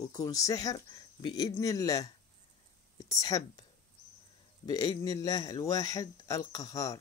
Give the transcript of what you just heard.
ويكون سحر بإذن الله تسحب بإذن الله الواحد القهار.